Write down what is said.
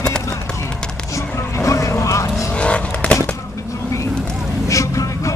المالكي، شكرا لكل الرعاة، شكرا بترومين، شكرا.